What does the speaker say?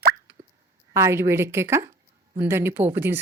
Oil వేడెక్కాక ముందన్ని పోపు దినుసులు.